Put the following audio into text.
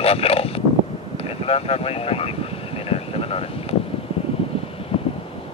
10. Clear to land runway 36, Finnair 79.